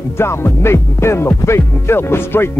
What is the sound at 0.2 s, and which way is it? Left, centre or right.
Music, left.